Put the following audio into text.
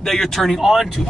that you're turning on to.